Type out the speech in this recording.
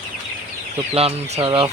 তো plants are.